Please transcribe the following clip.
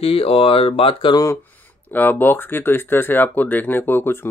की। और बात करूं बॉक्स की तो इस तरह से आपको देखने को कुछ।